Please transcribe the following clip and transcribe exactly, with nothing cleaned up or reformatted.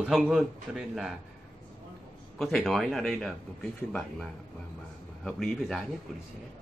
Thông hơn, cho nên là có thể nói là đây là một cái phiên bản mà, mà, mà, mà hợp lý về giá nhất của đê xê ét.